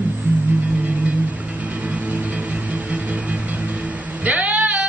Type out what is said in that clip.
Yeah.